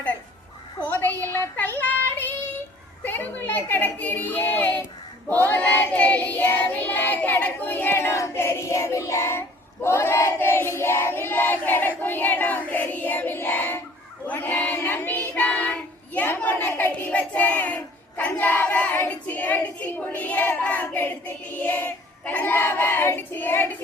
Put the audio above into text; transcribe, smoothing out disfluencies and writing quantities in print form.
போதையில தள்ளாடி தெருவுல கிடக்கிறியே, போத தெரியவில்லை, கிடக்கும் இடம் தெரியவில்லை, போத தெரியவில்லை, கிடக்கும் இடம் தெரியவில்லை. உன்னை நம்பிதான் என் பொண்ணை கட்டி வச்சேன், கஞ்சாவை அடிச்சு அடிச்சு குடியத்தான் கெடுத்துட்டியே, கஞ்சாவை அடிச்சு அடிச்சு.